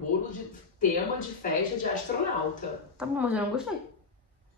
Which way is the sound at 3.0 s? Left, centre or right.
Centre.